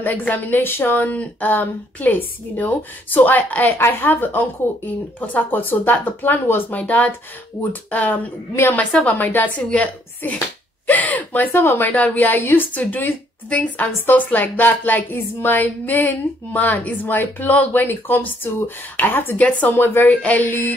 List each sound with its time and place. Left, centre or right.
0.0 s a woman's voice: left
20.2 s a woman's voice: left